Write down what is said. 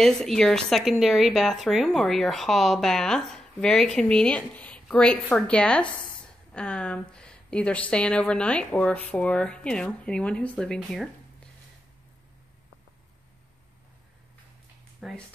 Is your secondary bathroom or your hall bath. Very convenient. Great for guests, either staying overnight or for, you know, anyone who's living here. Nice.